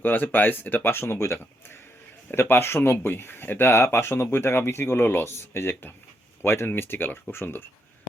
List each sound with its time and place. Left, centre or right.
0.0 s speech: left